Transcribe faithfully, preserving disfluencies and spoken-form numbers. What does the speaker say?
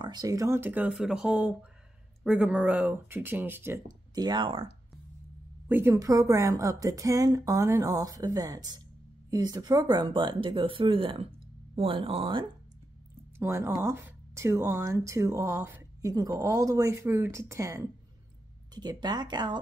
So you don't have to go through the whole rigmarole to change the, the hour. We can program up to ten on and off events. Use the program button to go through them. One on, one off, two on, two off. You can go all the way through to ten. To get back out,